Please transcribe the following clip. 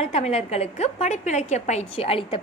தமிழர்களுக்கு படைப்பிலக்கிய பயிற்சி அளித்த.